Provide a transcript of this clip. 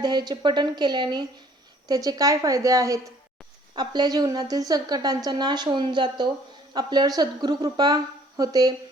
अध्यायाचे पठण केल्याने त्याचे काय फायदे आहेत? आपल्या जीवनातील संकटांचा नाश होऊन जातो. आपल्यावर सद्गुरू कृपा होते.